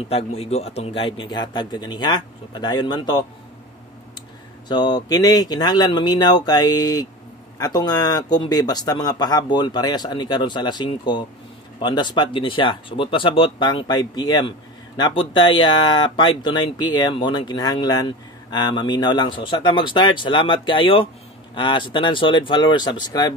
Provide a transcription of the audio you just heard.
Tag mo igo atong guide nga gihatag kaganiha. So padayon man to. So kini kinahanglan maminaw kay atong kombi basta mga pahabol pareha sa ani karon sa alas 5, pa on the spot gini siya. Subot pasabot pang 5 PM. Napud tay 5 to 9 PM mo nang kinahanglan maminaw lang. So sa ta mag-start, salamat kaayo sa tanan solid followers, subscribe.